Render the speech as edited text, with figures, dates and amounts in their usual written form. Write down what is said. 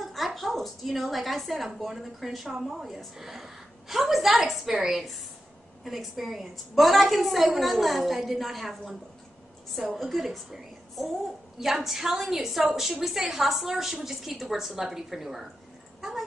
I post, you know, like I said, I'm going to the Crenshaw Mall yesterday. How was that experience? An experience. But I can say when I left, I did not have one book. So a good experience. Oh, yeah, I'm telling you. So should we say hustler or should we just keep the word celebritypreneur? I like